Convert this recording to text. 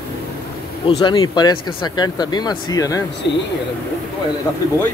Ô Zanin, parece que essa carne tá bem macia, né? Sim, ela é muito boa, ela é da Friboi.